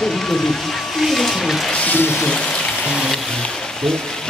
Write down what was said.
De